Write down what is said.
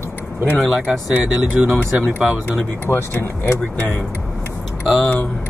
But anyway, like I said, Daily Jude number 75 is going to be question everything.